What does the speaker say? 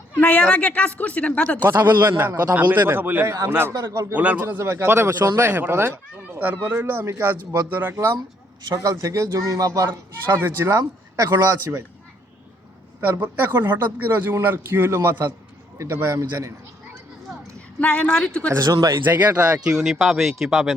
না, এর আগে কাজ করছি না, বাধা দিছি। কথা বলবেন না, কথা বলতে দেন। কথা বললেন না। আমি আপনারে কল করে বলছি না যে ভাই কাজ বন্ধ পরে শোন ভাই, হ্যাঁ পরে। তারপরে হইলো আমি কাজ বন্ধ রাখলাম, সকাল থেকে জমি মাপার সাথে ছিলাম, এখনো আছি ভাই। তারপর এখন হঠাৎ করে যে ওনার কি হইলো মাথা, এটা ভাই আমি জানি না। না, এন আর একটু কথা। আচ্ছা শোন ভাই, জায়গাটা কি উনি পাবে কি পাবে?